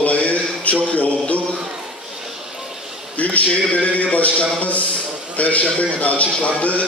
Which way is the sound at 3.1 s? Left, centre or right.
Left.